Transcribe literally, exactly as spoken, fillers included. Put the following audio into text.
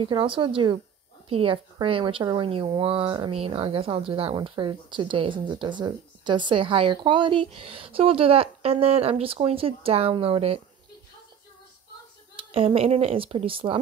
You could also do P D F print, whichever one you want. I mean, I guess I'll do that one for today since it does, it does say higher quality. So we'll do that, and then I'm just going to download it. And my internet is pretty slow. I'm